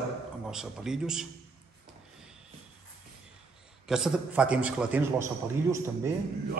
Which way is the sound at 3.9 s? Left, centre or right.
Centre.